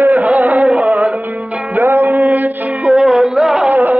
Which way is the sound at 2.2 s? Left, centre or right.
Right.